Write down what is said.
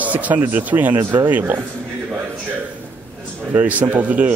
600 to 300 variable. Very simple to do.